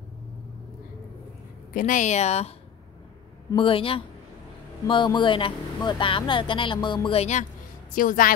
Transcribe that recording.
Cái này 10 nhá. M10 này, M8 là cái này là M10 nhá. Chiều dài.